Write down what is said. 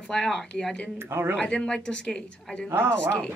Hockey. I didn't. Oh, really? I didn't like to skate. I didn't like to skate.